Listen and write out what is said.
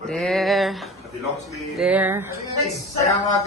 There. Pati long sleeve. There. Kaya nga.